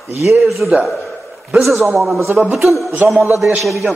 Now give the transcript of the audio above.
Yer yuzida bizni zamonamizda va butun zamonlarda yashaydigan.